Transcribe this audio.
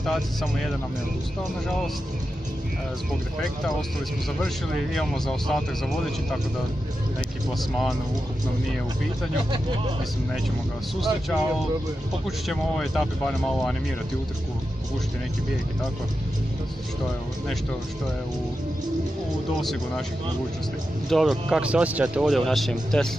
Samo jedan nam je odustao, nažalost, zbog defekta, ostali smo završili, imamo zaostatak za vodeći, tako da neki plasman u ukupnom nije u pitanju, mislim nećemo ga sustići, ali pokušat ćemo u ovoj etapi barem malo animirati utrku, pokušati neki bijeg i tako, što je nešto što je u dosegu naših mogućnosti. Dobro, kako se osjećate ovdje u našem Tesli?